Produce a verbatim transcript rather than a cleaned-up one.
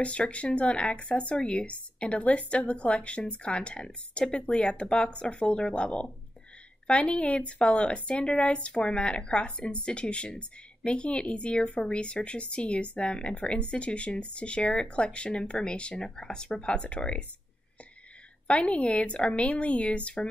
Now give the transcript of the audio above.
Restrictions on access or use, and a list of the collection's contents, typically at the box or folder level. Finding aids follow a standardized format across institutions, making it easier for researchers to use them and for institutions to share collection information across repositories. Finding aids are mainly used for